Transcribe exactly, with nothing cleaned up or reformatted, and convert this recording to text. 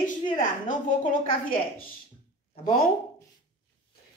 Desvirar, não vou colocar viés, tá bom?